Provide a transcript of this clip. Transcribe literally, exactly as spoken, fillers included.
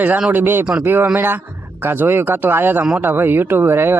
જાનુડી બે પણ પીવા મળ્યા. કા જોયું કાં તો આયા હતા મોટા ભાઈ યુટ્યુબર આવ્યા.